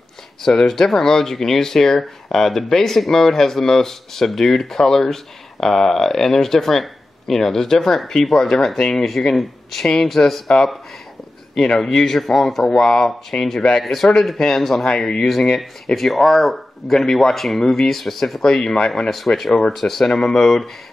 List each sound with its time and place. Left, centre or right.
0.4 s speech: centre
11.5 s speech: centre
14.9 s speech: left
15.9 s speech: centre
18.5 s speech: centre
19.0 s speech: centre